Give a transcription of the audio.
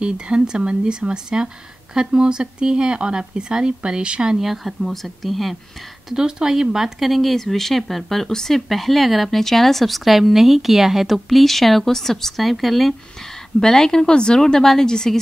धन संबंधी समस्या खत्म हो सकती है और आपकी सारी परेशानियां खत्म हो सकती हैं। तो दोस्तों आइए बात करेंगे इस विषय पर उससे पहले अगर आपने चैनल सब्सक्राइब नहीं किया है तो प्लीज़ चैनल को सब्सक्राइब कर लें, बेल आइकन को ज़रूर दबा लें जिससे कि।